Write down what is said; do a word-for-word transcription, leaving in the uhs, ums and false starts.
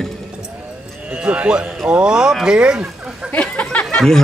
ไอ้เชี่ยกล้วยอ๋อเพลง 你。